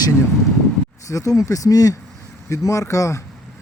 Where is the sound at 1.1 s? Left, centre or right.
Left.